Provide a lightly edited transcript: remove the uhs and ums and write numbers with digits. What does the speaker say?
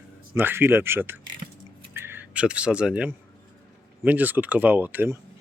Na chwilę przed wsadzeniem będzie skutkowało tym,